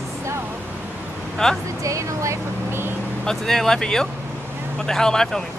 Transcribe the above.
So, Huh? This is the day in the life of me. Oh, it's the day in the life of you? Yeah. What the hell am I filming?